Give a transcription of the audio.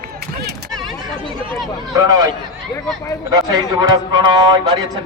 প্রণয়, রাজশাহী যুবরাজ প্রণয় বাড়িয়েছেন।